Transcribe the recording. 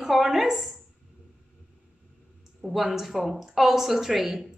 Corners? Wonderful. Also 3.